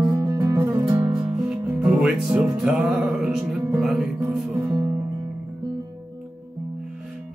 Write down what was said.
Une bouée de sauvetage, notre marée profonde.